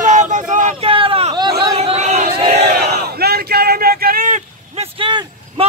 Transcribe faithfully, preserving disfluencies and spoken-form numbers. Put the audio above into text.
لاڙڪاڻي ۾ غريب مسڪين.